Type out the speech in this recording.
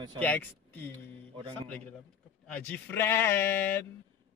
Macam TXT. Siapa lagi dalam? Ah, GFriend.